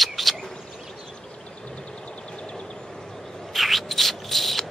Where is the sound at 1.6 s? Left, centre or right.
Left.